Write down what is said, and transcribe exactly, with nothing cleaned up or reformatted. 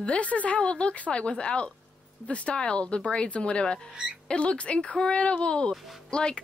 This is how it looks like without the style, the braids and whatever. It looks incredible. Like,